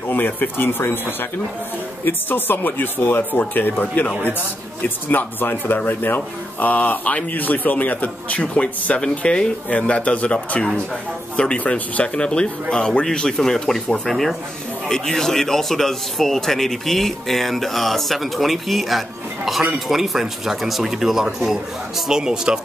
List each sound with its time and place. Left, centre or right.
0.1 s speech: left
2.0 s a man's voice: left; by 22.6 s centre